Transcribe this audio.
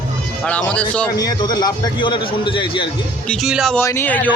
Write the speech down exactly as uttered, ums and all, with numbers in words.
আর আমাদের সব নিয়ে তোদের লাভটা কি হলো একটু শুনতে চাইছি আর কি। কিছুই লাভ হয়নি এই যে।